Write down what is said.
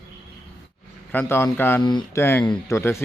ขั้นตอนการแจ้งจดแท็กซ